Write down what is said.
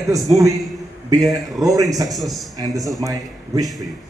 This movie be a roaring success, and this is my wish for you.